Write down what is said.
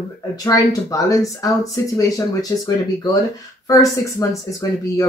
trying to balance out situation, which is going to be good. First 6 months is going to be your